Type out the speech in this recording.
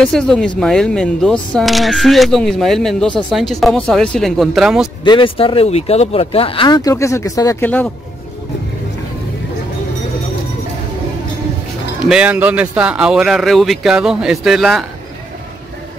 Ese es don Ismael Mendoza. Sí, es don Ismael Mendoza Sánchez. Vamos a ver si lo encontramos. Debe estar reubicado por acá. Ah, creo que es el que está de aquel lado. Vean dónde está ahora reubicado. Esta es la